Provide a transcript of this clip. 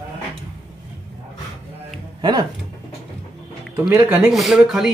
है ना। तो मेरा कहने का मतलब है खाली।